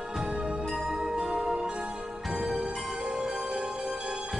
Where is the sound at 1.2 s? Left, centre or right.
Centre.